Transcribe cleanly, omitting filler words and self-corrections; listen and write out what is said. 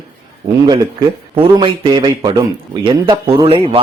உங்களுக்கு பொறுமை தேவைப்படும். எந்த பொருளை